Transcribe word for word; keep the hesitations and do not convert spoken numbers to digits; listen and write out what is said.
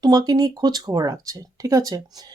তোমাকে নিয়ে খোঁজ খবর রাখছে, ঠিক আছে?